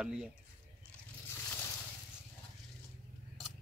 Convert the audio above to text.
ली है।